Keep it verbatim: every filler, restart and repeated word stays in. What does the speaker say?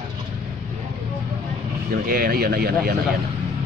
Iya, iya, iya, iya, iya, iya.